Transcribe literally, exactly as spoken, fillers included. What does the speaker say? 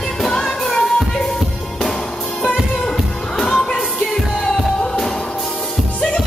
For you, I'll risk it all.